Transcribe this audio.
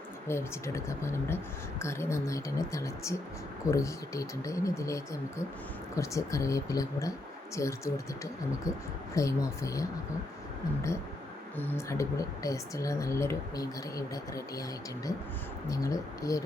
വേവിച്ചിട്ടെടുക്കുക. അപ്പോൾ നമ്മുടെ കറി നന്നായിട്ട് തന്നെ തിളച്ച് കുറുകി കിട്ടിയിട്ടുണ്ട്. ഇനി ഇതിലേക്ക് നമുക്ക് കുറച്ച് കറിവേപ്പില കൂടെ ചേർത്ത് കൊടുത്തിട്ട് നമുക്ക് ഫ്ലെയിം ഓഫ് ചെയ്യാം. അപ്പോൾ നമ്മുടെ അടിപൊളി ടേസ്റ്റുള്ള നല്ലൊരു മീൻ കറി ഇവിടെ റെഡി ആയിട്ടുണ്ട്. നിങ്ങൾ ഈ ഒരു